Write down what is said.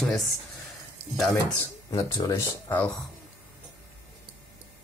Ist damit natürlich auch.